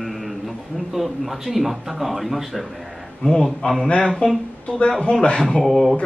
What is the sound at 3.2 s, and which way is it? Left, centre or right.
Speech, centre.